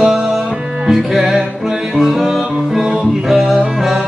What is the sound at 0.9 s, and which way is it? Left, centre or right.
Music, centre.